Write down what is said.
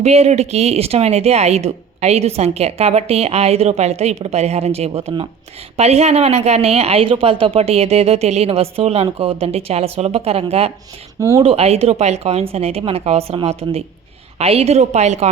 కుబేరుడికి ఇష్టమైనది 5 సంఖ్య కాబట్టి ఆ 5 రూపాయలతో ఇప్పుడు పరిహారం చేయబోతున్నాం. పరిహారం అనగానే 5 రూపాయలతో పాటు ఏదేదో తెలియని వస్తువులు అనుకోవద్దండి. చాలా సులభకరంగా 3 5 రూపాయల కాయిన్స్ అనేది మనకు అవసరం అవుతుంది. 5 రూపాయల.